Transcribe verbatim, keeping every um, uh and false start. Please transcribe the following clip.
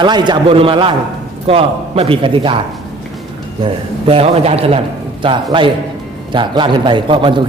ไล่จากบนลงมาล่างก็ไม่ผิดกติกา แต่ของอาจารย์ถนัดจะไล่จากล่างขึ้นไปเพราะมัน